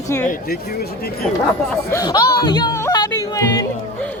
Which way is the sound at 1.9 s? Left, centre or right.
Centre.